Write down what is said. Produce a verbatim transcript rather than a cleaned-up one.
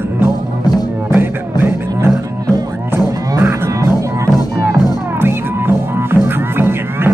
놈. Baby baby 나는 뭘 좀 아는 놈. 뛰는 놈. 그 위에.